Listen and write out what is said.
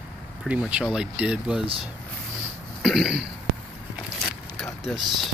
Pretty much all I did was got this.